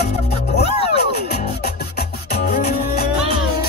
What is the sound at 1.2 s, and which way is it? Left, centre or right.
Music, left.